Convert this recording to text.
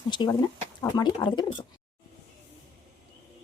Next ಇವಾಗ ಇದನ್ನು of ಮಾಡಿ ಆರೋದಕ್ಕೆ ಬಿಡಬೇಕು.